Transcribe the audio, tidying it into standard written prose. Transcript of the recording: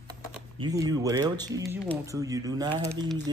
You can use whatever cheese you want to. You do not have to use